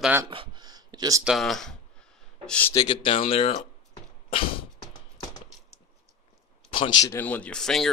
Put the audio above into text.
That. Just stick it down there, punch it in with your finger.